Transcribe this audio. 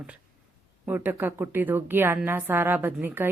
ಊಟಕ್ಕೆ ಕುಟ್ಟಿದ ಹುಗ್ಗಿ, ಅನ್ನ, ಸಾರ, ಬದ್ನಿಕಾಯಿ.